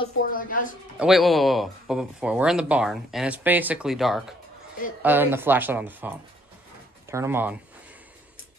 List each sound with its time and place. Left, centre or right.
0.3 s speech: left
0.9 s speech: centre